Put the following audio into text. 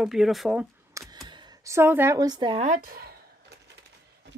Beautiful. So that was that.